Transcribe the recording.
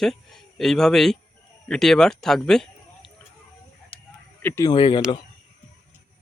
এইভাবেই এটি এবার থাকবে। এটি হয়ে গেল।